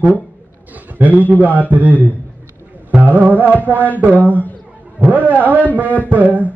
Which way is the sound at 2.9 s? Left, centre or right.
Right.